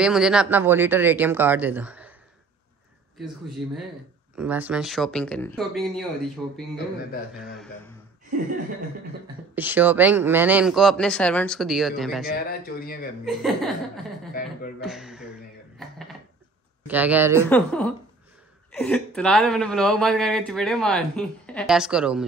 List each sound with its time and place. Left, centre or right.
0.0 s a woman's voice: centre
3.6 s a woman's voice: centre
9.6 s a woman's voice: centre
12.3 s speech: left
13.2 s a woman's voice: centre
14.8 s speech: centre
16.8 s a woman's voice: centre
17.5 s a woman's voice: centre